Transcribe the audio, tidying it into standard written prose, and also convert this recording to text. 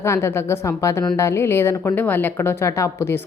అంత తగ్గ సంపాదన ఉండాలి. లేదనుకోండి వాళ్ళు ఎక్కడో చోట అప్పు తీసుకు.